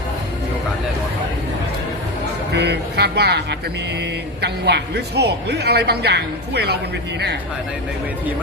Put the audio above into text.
มีโอกาสแน่นอนครับ คือคาดว่าอาจจะมีจังหวะหรือโชค หรืออะไรบางอย่างช่วยเราบนเวทีแน่ ใช่ในเวที